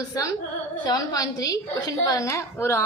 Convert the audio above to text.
Sum 7.3 question பாருங்கள். ஒரு